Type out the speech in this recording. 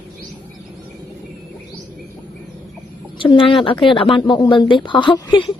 ចំណាងអត់គ្នាដល់បានបុកអំបិលម្ទេសផង។